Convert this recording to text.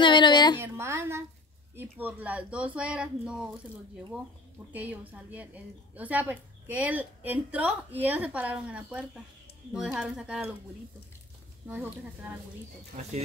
Por mi hermana y por las dos suegras no se los llevó, porque ellos salieron. O sea, pues que él entró y ellos se pararon en la puerta. No dejaron sacar a los güiritos. No dejó que sacaran al güirito. Así.